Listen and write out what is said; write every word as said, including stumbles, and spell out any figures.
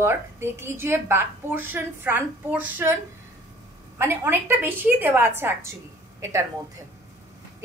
Work देख लीजिए, back portion, front portion, মানে অনেকটা বেশি দেওয়া আছে অ্যাকচুয়ালি এটার মধ্যে।